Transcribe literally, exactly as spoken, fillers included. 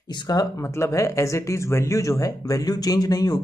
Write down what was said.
इसका मतलब है as it is value जो है, वैल्यू चेंज नहीं होगी।